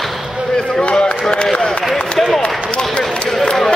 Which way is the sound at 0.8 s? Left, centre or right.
Left.